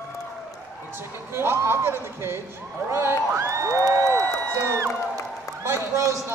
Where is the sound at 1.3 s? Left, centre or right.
Right.